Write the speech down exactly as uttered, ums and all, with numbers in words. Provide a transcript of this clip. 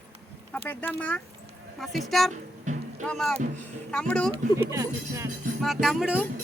మా పెద్దమ్మ, మా సిస్టర్, మా తమ్ముడు, మా తమ్ముడు.